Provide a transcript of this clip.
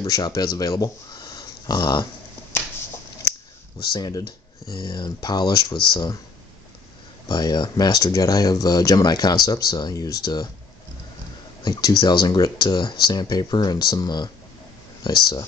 Shop has available. Was sanded and polished with by Master Jedi of Gemini Concepts. Used I think 2000 grit sandpaper and some nice